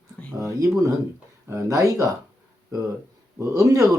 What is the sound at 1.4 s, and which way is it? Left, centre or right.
Speech, right.